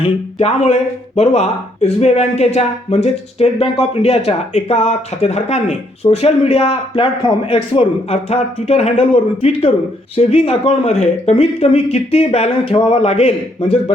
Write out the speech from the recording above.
त्यामुळे परवा एसबीआय बँकेच्या म्हणजेच state bank of इंडियाच्या एका खातेधारकांनी social media platform एक्सवरून अर्थात ट्विटर हँडलवरून ट्विट करून सेव्हिंग अकाउंटमध्ये कमीत कमी किती बॅलन्स ठेवावा लागेल, म्हणजेच.